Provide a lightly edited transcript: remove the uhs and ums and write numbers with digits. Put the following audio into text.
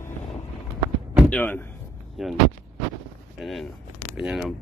Yun. Yun. Ganyan. Ganyan ang